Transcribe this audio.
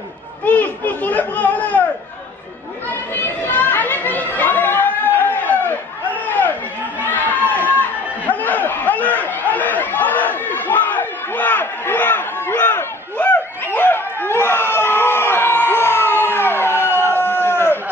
Pousse, pousse sur les bras, allez! Allez, Félicia! Allez! Allez! Allez! Allez! Allez! Ouais! Ouais! Ouais! Ouais! Ouais! Ouais! Ouais!